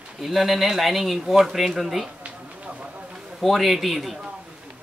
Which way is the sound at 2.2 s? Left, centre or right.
Right.